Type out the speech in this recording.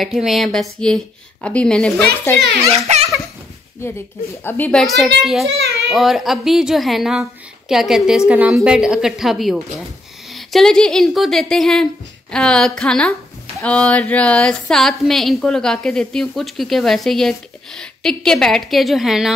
बैठे हुए हैं। बस ये अभी मैंने बेड सेट किया, ये देखें जी अभी बेड सेट किया और अभी जो है ना क्या कहते हैं इसका नाम, बेड इकट्ठा भी हो गया। चलो जी इनको देते हैं खाना और साथ में इनको लगा के देती हूँ कुछ, क्योंकि वैसे ये टिक के बैठ के जो है ना।